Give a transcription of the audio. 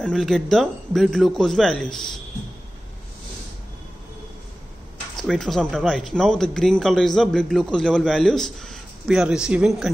And we'll get the blood glucose values. Wait for some time. Right now the green color is the blood glucose level values we are receiving.